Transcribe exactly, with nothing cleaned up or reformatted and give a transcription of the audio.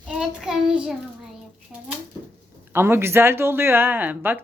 Evet, kırmızı canavar yapıyorum. Ama güzel de oluyor ha. Bak.